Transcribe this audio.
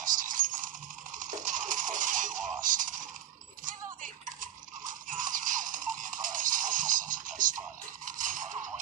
Reloading.